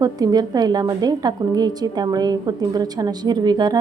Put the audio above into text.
कोथिंबीर तेलामध्ये टाकून घ्यायची, त्यामुळे कोथिंबीर छान अशी हिरवीगार.